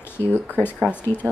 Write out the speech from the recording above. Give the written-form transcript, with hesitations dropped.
Cute crisscross detail.